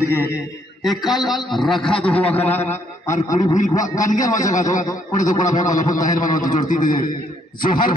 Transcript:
एकाल रखा दो हुआ कना और कुड़ी भील को कान गया नवा जगह दो ओने दो कोड़ा भाई आलपन ताहेन मानो जोड़ती ते जोहार।